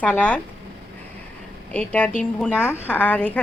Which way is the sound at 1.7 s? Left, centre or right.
Centre.